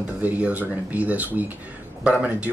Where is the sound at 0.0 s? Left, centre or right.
Right.